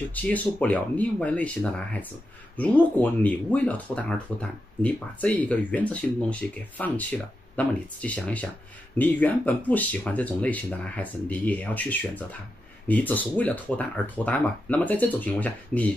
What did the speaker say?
就接受不了另外类型的男孩子。如果你为了脱单而脱单，你把这一个原则性的东西给放弃了，那么你自己想一想，你原本不喜欢这种类型的男孩子，你也要去选择他，你只是为了脱单而脱单嘛？那么在这种情况下，你。